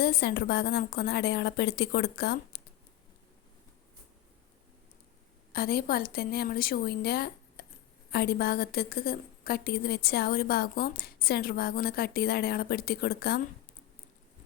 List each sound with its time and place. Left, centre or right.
0.0 s a woman's voice: left
5.5 s a woman's voice: left